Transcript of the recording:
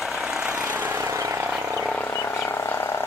(no speech)